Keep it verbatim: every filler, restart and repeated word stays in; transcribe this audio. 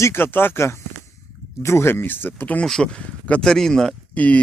Тіка-така друге місце, тому що Катаріна і